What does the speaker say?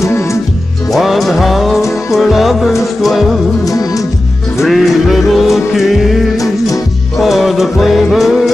One house where lovers dwell, three little kids for the flavor.